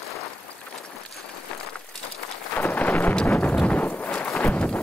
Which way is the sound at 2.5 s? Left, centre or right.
Left.